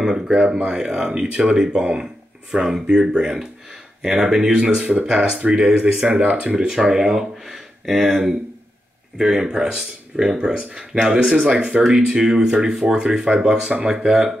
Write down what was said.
I'm going to grab my utility balm from Beardbrand, and I've been using this for the past 3 days. They sent it out to me to try out, and very impressed, very impressed. Now this is like 32, 34, 35 bucks, something like that.